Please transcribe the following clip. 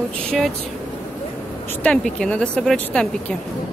Получать штампики. Надо собрать штампики.